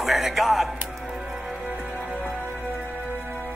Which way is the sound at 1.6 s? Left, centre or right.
Right.